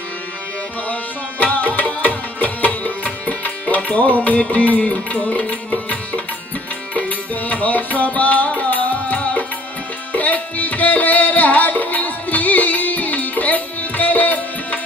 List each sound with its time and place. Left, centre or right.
1.4 s music: left